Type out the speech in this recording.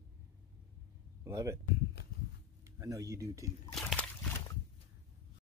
Love it. I know you do too.